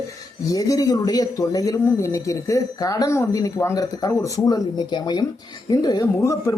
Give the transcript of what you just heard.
எதிரிகளுடைய தொல்லைகளும் இன்னைக்கு இருக்கு. கடன் வந்து இன்னைக்கு வாங்குறதுக்கான ஒரு சூழல் இன்னைக்கு அமையும். இன்று முருகப்பெருமான்.